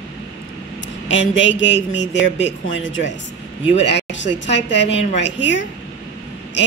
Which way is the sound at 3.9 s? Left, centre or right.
Left.